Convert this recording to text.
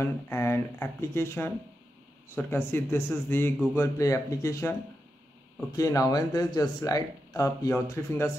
An application. So you can see this is the Google Play application. Okay, now in this, just slide up your three fingers.